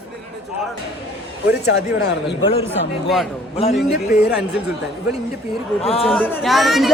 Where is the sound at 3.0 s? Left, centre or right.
Centre.